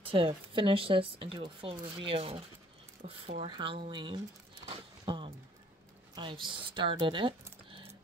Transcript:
To finish this and do a full review before Halloween. I've started it.